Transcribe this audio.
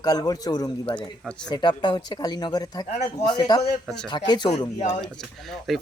Local board Chowringhee বাজার। আচ্ছা। Set আপটা হচ্ছে কালীনগরে থাকে, সেট আপ থাকে চৌরঙ্গি বাজার। আচ্ছা, এই।